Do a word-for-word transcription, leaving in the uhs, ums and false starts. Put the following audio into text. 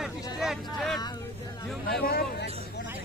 আবার।